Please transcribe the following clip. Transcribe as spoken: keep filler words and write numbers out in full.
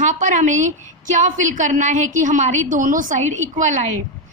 यहाँ पर हमें क्या फिल करना है कि हमारी दोनों साइड इक्वल आए।